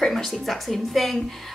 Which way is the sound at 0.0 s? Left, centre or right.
Centre.